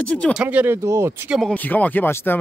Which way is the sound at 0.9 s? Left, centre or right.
Right.